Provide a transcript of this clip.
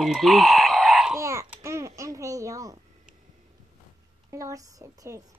Really big? Yeah, and very long. Lots of tooth.